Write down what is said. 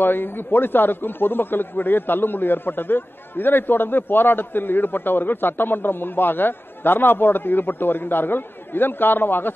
இங்கு போலீசாருக்கும் பொதுமக்களுக்கும் இடையே தள்ளுமுள்ளு ஏற்பட்டது. இதனைத் தொடர்ந்து போராட்டத்தில் ஈடுபட்டவர்கள் சட்டமன்றம் முன்பாக தர்ணா போராட்டத்தில் ஈடுபட்டு வருகின்றார்கள். இதன் காரணமாக